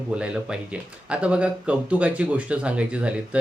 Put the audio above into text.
बोलायला पाहिजे. आता बघा, कौतुकाची गोष्ट सांगायची झाली तर.